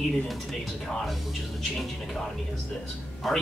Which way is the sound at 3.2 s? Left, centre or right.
Centre.